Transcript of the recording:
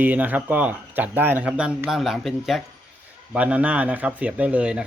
นะครับ ก็จัดได้นะครับ ด้านหลังเป็นแจ็ค banana นะครับ เสียบได้เลยนะ